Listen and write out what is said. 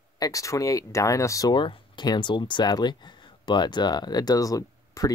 X-28 Dyna-Soar, canceled, sadly, but that does look pretty